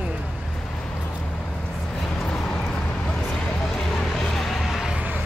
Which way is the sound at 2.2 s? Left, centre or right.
Centre.